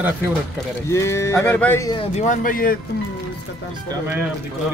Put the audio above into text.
मेरा favourite colour है। ये आमिर भाई, दीवान भाई, ये तुम इसका मैं।